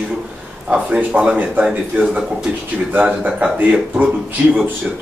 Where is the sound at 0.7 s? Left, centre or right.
Right.